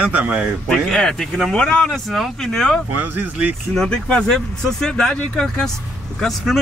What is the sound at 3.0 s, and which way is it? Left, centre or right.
Speech, right.